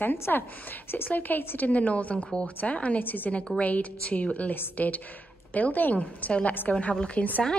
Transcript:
Centre. So it's located in the Northern Quarter and it is in a Grade 2 listed building. So let's go and have a look inside.